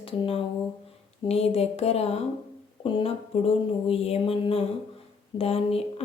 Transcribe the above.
చేస్తున్నావు? నీ దగ్గర ఉన్నప్పుడు నువ్వు ఏమన్నా దాన్ని.